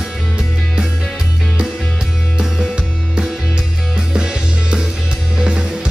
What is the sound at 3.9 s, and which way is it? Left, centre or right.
Music, centre.